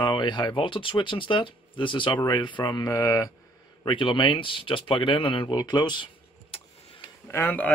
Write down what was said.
Now a high voltage switch instead. This is operated from regular mains. Just plug it in and it will close. And I